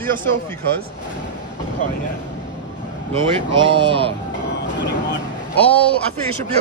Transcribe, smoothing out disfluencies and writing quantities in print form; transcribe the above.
Do your selfie, cuz. Oh, yeah. No, wait. Oh. Oh, I think it should be a